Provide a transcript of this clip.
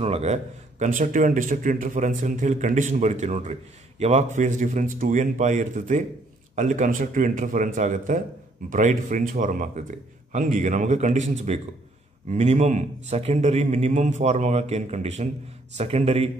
ಒಳಗೆ constructive and destructive interference ಅಂತ ಹೇಳಿ ಕಂಡೀಷನ್ ಬರಿತೀವಿ ನೋಡ್ರಿ. ಯಾವಾಗ phase difference 2n pi ಇರ್ತೈತಿ, ಅಲ್ಲಿ ಕನ್ಸ್ಟ್ರಕ್ಟಿವ್ ಇಂಟರ್ಫರೆನ್ಸ್ ಆಗುತ್ತೆ, bright fringe form ಆಗ್ತೈತಿ. ಹಂಗೀಗ ನಮಗೆ ಕಂಡೀಷನ್ಸ್ ಬೇಕು. Minimum secondary minimum form ಆಗಕ್ಕೆ ಏನು ಕಂಡೀಷನ್, ಸೆಕೆಂಡರಿ.